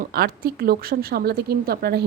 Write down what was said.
আর্থিক লোকসান সামলাতে কিন্তু আপনারা।